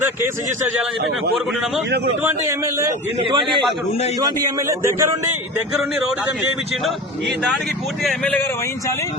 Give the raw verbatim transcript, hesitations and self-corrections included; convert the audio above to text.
Case register చేయాలని చెప్పి మేము కోరుకుంటున్నాము. ఇటువంటి ఎమ్మెల్యే ఇటువంటి ఇటువంటి ఎమ్మెల్యే దగ్గరుండి దగ్గరుండి రౌడీజం చేయించిండు. ఈ దాడికి పూర్తిగా ఎమ్మెల్యే గారు వహించాలి.